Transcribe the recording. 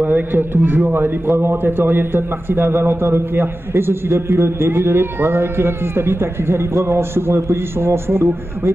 Avec toujours librement en tête Orienton Martina, Valentin Leclerc, et ceci depuis le début de l'épreuve avec Irene Tabita qui vient librement en seconde position dans son dos.